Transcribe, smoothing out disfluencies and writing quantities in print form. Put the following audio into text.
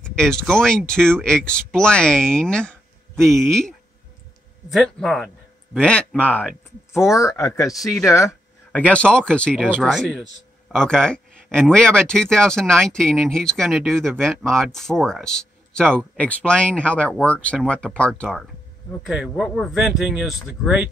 Is going to explain the vent mod. Vent mod for a Casita. I guess all Casitas, right? Casitas. Okay. And we have a 2019, and he's going to do the vent mod for us. So explain how that works and what the parts are. Okay, what we're venting is the gray